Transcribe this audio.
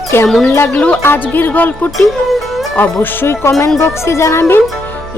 কেমন লাগলো আজকের গল্পটি অবশ্যই কমেন্ট বক্সে জানাবেন।